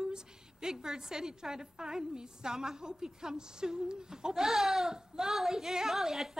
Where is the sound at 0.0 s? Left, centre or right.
Centre.